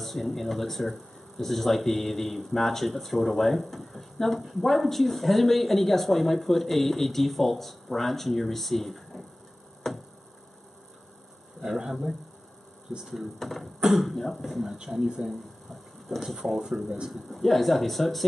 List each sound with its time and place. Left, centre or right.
0.0 s speech: centre
9.8 s a sound: centre
11.6 s speech: centre
15.2 s speech: centre
16.1 s speech: centre
17.1 s speech: centre